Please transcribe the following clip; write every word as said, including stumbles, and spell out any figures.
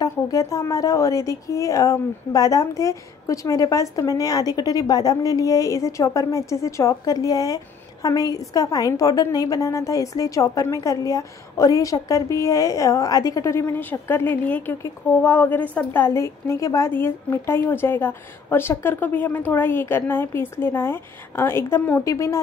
हो गया था हमारा। और ये देखिए बादाम थे कुछ मेरे पास, तो मैंने आधी कटोरी बादाम ले लिया है। इसे चॉपर में अच्छे से चॉप कर लिया है। हमें इसका फाइन पाउडर नहीं बनाना था इसलिए चॉपर में कर लिया। और ये शक्कर भी है, आधी कटोरी मैंने शक्कर ले ली है क्योंकि खोवा वगैरह सब डालने के बाद ये मीठा ही हो जाएगा। और शक्कर को भी हमें थोड़ा ये करना है, पीस लेना है, एकदम मोटी भी ना।